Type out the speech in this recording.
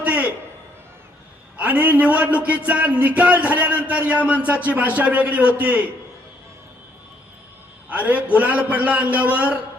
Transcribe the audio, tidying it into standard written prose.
होती आणि निवडणुकीचा निकाल झाल्यानंतर या माणसाची भाषा वेगळी होती. अरे, गुलाल पडला अंगावर.